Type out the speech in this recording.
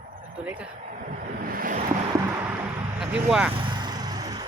ตัวเล็กอะ อ่ะพี่วัว